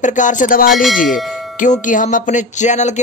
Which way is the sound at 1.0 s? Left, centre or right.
Centre.